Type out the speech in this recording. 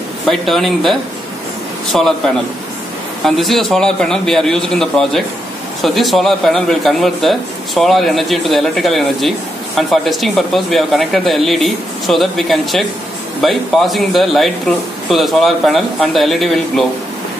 by turning the solar panel. And this is a solar panel we are used in the project. So this solar panel will convert the solar energy into the electrical energy, and for testing purpose we have connected the LED so that we can check by passing the light through to the solar panel and the LED will glow.